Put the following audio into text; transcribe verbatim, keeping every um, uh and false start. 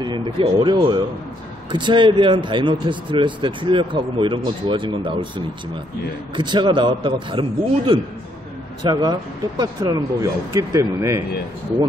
드리는데 그게 어려워요. 그 차에 대한 dyno 테스트를 했을 때 출력하고 뭐 이런 건 좋아진 건 나올 수는 있지만 예. 그 차가 나왔다고 다른 모든 차가 똑같으라는 법이 없기 때문에 예. 그건.